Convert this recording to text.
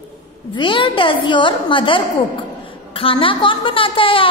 Where does your mother cook? खाना कौन बनाता है?